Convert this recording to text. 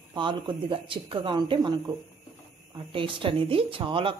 పాలు కొద్దిగా చిక్కగా ఉంటే మనకు ఆ టేస్ట్ అనేది చాలా.